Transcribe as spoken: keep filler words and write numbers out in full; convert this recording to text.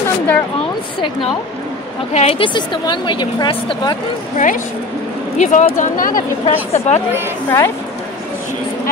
Them their own signal. Okay, this is the one where you press the button, right? You've all done that. Have you pressed the button, right?